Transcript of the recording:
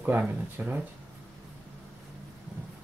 Руками натирать.